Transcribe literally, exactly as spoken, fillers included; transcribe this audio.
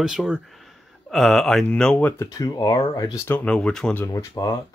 Store. Uh, I know what the two are. I just don't know which one's in which box.